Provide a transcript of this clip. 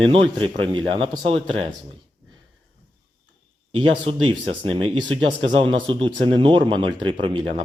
Не 0,3 проміля, а написали трезвый. І я судився з ними, і суддя сказав на суду, це не норма 0,3 проміля.